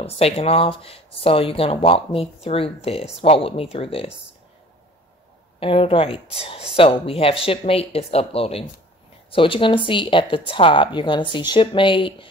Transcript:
It's taking off. So you're going to walk me through this. Walk with me through this. All right. So we have Shipmate is uploading. So what you're going to see at the top, you're going to see Shipmate.